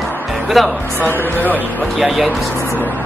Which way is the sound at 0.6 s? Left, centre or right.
Centre.